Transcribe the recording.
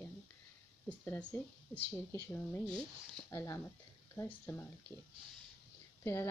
इस तरह से इस शेर के शुरू में ये अलामत का इस्तेमाल किया। फिर।